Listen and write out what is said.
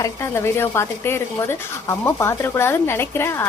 கரெக்டாக அந்த வீடியோவை பார்த்துக்கிட்டே இருக்கும்போது அம்மா பாத்திரக்கூடாதுன்னு நினைக்கிறேன்.